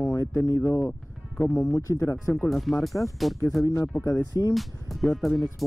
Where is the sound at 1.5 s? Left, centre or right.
Left.